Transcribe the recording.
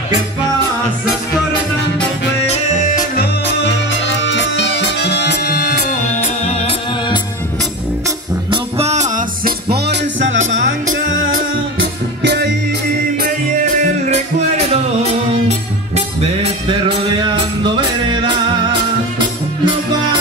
Que pasas por tanto pueblo. No pases por Salamanca, que ahí me hiere el recuerdo. Vete rodeando veredas, no.